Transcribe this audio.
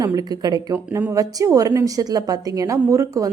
நம்மளுக்கு கிடைக்கும். நம்ம வச்சு ஒரு நிமிஷத்தில் பார்த்தீங்கன்னா முறுக்கு வந்து